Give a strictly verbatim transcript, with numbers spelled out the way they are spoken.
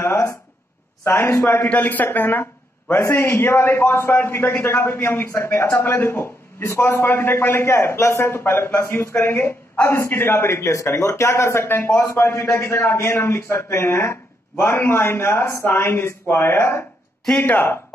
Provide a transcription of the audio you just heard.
Sine square theta लिख सकते हैं ना। वैसे ही ये वाले cos square theta की जगह पे भी हम लिख सकते हैं। अच्छा पहले देखो, इस cos square theta के पहले क्या है, प्लस है, तो पहले प्लस यूज करेंगे, अब इसकी जगह पे रिप्लेस करेंगे। और क्या कर सकते हैं, cos square theta की जगह अगेन हम लिख सकते हैं one minus sine square theta.